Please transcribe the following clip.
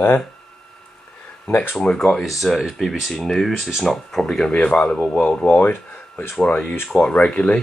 There. Next one we've got is BBC News. It's not probably going to be available worldwide, but it's one I use quite regularly.